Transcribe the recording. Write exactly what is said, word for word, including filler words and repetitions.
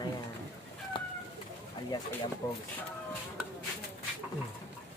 Ayan. Alias I am Pogs.